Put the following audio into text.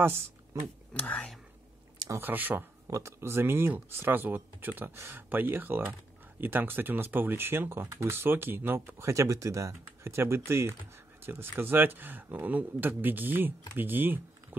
Пас. Ну, ай. Ну, хорошо. Вот заменил, сразу вот что-то поехало. И там, кстати, у нас Павлюченко, высокий, но хотя бы ты, да. Хотя бы ты, хотела сказать. Ну, так беги, беги.